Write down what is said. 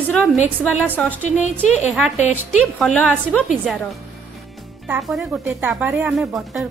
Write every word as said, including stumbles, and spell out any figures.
ର ମିକ୍ସ ବାଲା ସସ୍ଟି ନେଇଛି, ଏହା ଟେଷ୍ଟି ଭଲ ଆସିବ ପିଜାର। ତାପରେ ଗୋଟେ ତାବାରେ ଆମେ ବଟର।